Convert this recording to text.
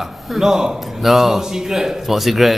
No. No. Smoke cigarette. Smoke cigarette.